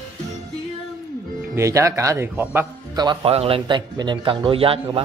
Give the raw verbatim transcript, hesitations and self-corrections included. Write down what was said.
Về giá cả thì khỏi bắt các bác khỏi cần lên tên, bên em cân đối giá cho các bác.